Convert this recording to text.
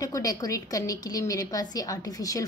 को डेकोरेट करने के लिए मेरे पास ये आर्टिफिशियल।